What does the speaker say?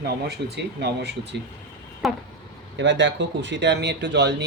নমসূচি নমসূচি। এবার দেখো কুশিতে আমি একটু জল নিয়ে।